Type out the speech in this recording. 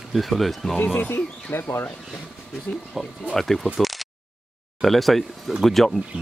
This fellow is normal. See, left or right? You see? Oh, I take photo. The left side, good job.